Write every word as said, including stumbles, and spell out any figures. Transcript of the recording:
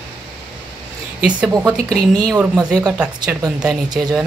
इससे बहुत ही क्रीमी और मज़े का टेक्सचर बनता है नीचे जो है।